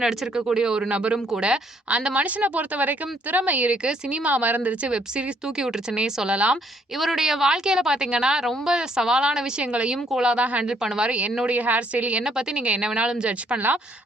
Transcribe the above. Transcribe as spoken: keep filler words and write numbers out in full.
நடிச்சிருக்கக்கூடிய ஒரு நபரும் கூட. அந்த மனுஷனை பொறுத்த வரைக்கும் திறமை இருக்கு. சினிமா மறந்துருச்சு, வெப் சீரிஸ் தூக்கி விட்டுருச்சுன்னே சொல்லலாம். இவருடைய வாழ்க்கையில பார்த்தீங்கன்னா, ரொம்ப சவாலான விஷயங்களையும் கூலா தான் ஹேண்டில் பண்ணுவார். என்னுடைய ஹேர் ஸ்டைல், என்னை பத்தி நீங்க என்ன வேணாலும் ஜட்ஜ் பண்ணலாம்.